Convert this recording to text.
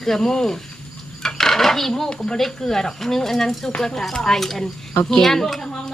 เกลือหมู บางทีหมูก็บ่ได้เกลือดอกนึ่งอันนั้นสุกแล้วก็ไปอัน เอาแกง เฮียน